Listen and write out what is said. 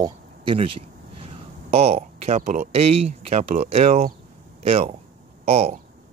Energy. All, capital A, capital L, L, all.